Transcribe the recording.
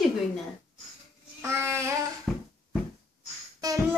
Hûne.